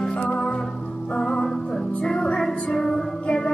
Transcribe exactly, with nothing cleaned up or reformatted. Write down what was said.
On, on, put two and two together.